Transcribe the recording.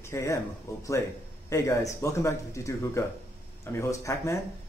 KM will play. Hey guys, welcome back to 52 Hookah. I'm your host Pacman.